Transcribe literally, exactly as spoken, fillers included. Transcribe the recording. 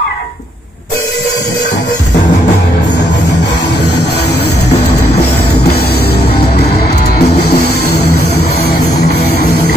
(no speech)